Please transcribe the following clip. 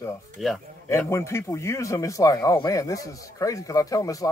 Stuff. Yeah. And when people use them, it's like, oh man, this is crazy. Because I tell them it's like,